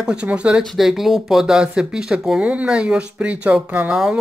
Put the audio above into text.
Neko će možda reći da je glupo da se piše kolumna i još priča o kanalu.